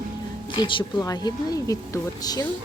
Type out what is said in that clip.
Кетчуп лагідний від Торчин.